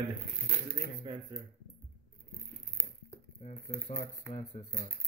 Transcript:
What's his name? Spencer. Spencer sucks, Spencer sucks.